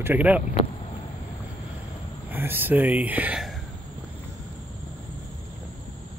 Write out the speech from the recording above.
Check it out. Let's see.